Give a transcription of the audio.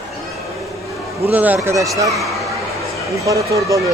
Burada da arkadaşlar İmparator balığı.